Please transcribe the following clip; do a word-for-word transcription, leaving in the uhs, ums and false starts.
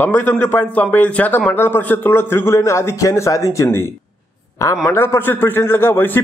తొంభై తొమ్మిది పాయింట్ తొంభై ఐదు శాతం మండల పరిషత్తుల్లో తిరుగులేని ఆధిక్యాన్ని సాధించింది. ఆ మండల పరిషత్ ప్రెసిడెంట్లుగా వైసీపీ.